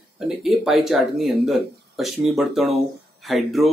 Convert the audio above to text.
અને એ પાઈ ચાર્ટની અંદર અશ્મિ બળતણો, હાઇડ્રો